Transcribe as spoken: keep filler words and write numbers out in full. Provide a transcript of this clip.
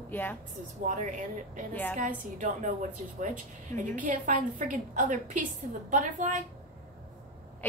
Yeah. Because there's water and, and a Yeah. sky, so you don't know which is which. And you Mm-hmm. can't find the freaking other piece to the butterfly.